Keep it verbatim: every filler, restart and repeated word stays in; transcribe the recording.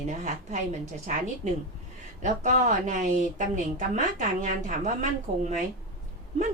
นะคะไพ่มันจะช้านิดหนึ่ง แล้วก็ในตำแหน่งกรรมะการงานถามว่ามั่นคงไหม